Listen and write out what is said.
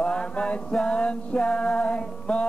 Are my sunshine, my